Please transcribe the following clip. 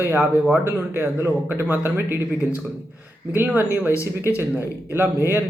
50 వార్డులు ఉంటే అందులో ఒక్కటి మాత్రమే టీడీపీ గెలుచుకుంది. మిగిలినవన్నీ వైసీపీకే చెందాయి. ఇలా మేయర్.